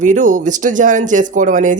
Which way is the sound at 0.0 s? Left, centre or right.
Right.